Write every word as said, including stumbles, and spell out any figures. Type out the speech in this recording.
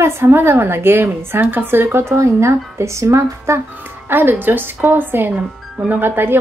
さまざまなゲームに参加することになってしまったある女子高生の物語を。